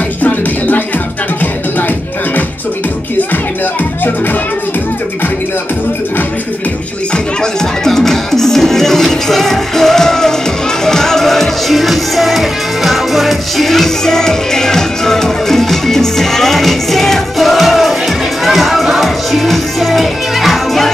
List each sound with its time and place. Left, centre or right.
0.2 s music: left
7.8 s music: centre